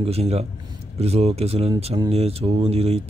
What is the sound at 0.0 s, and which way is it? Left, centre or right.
Speech, right.